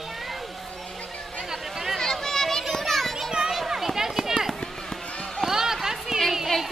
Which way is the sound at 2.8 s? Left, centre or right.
Centre.